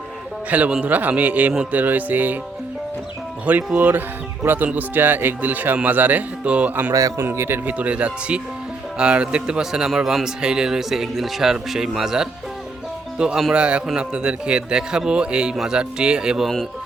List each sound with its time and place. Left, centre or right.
0.5 s cattle: right
0.9 s speech: right
3.8 s speech: right
7.3 s speech: right
7.6 s cattle: right
9.0 s speech: right
13.5 s cattle: right
13.8 s speech: centre